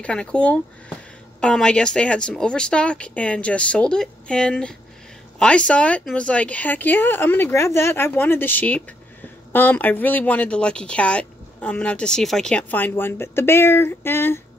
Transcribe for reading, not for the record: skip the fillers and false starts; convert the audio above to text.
Kind of cool. I guess they had some overstock and just sold it, and I saw it and was like, heck yeah, I'm gonna grab that. I wanted the sheep. I really wanted the lucky cat. I'm gonna have to see if I can't find one, but the bear, eh.